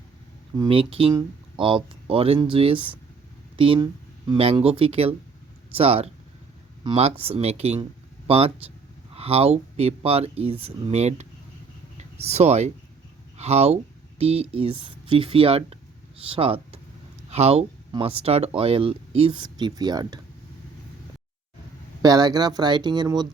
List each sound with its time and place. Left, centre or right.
0.5 s speech: centre
22.0 s speech: centre